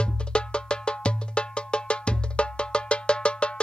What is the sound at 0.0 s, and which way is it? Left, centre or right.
Music, left.